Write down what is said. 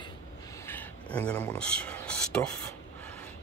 And then I'm going to stuff.